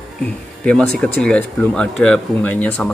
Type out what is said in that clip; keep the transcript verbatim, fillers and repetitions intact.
Dia masih kecil guys, belum ada bunganya sama.